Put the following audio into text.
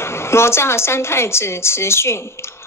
哪吒三太子慈训。